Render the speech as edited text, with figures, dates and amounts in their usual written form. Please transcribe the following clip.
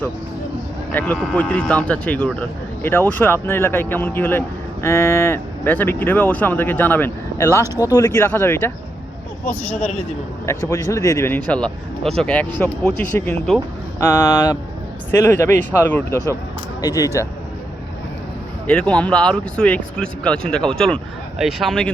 1,35,000 দাম চাচ্ছে এই গরুটার। এটা অবশ্যই আপনার এলাকায় কেমন কি হলে বেচা বিক্রি হবে অবশ্যই আমাদেরকে জানাবেন। লাস্ট কত হলে কি রাখা যাবে এটা? 25,000 হলে দিব। 125 হলে দিয়ে দিবেন ইনশাল্লাহ। দর্শক, 125-এ কিন্তু সেল হয়ে যাবে এই ষাঁড় গরুটি। দর্শক, এই যে এইটা, এরকম আমরা আরও কিছু এক্সক্লুসিভ কালেকশন দেখাবো। চলুন এই সামনে কিন্তু।